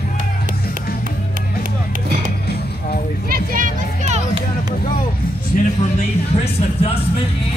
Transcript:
Yeah, Jen, let's go. Jennifer, go. Jennifer Lee, Krista Dustman,